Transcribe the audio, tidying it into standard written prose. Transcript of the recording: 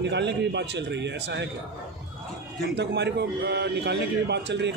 निकालने की भी बात चल रही है, ऐसा है क्या? ममता कुमारी को निकालने की भी बात चल रही है।